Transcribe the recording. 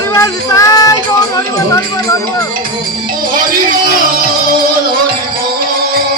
Nitai Gour Hari bol Hari bol Hari bol. Hari bol Hari bol.